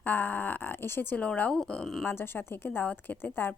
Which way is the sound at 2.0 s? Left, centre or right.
Left.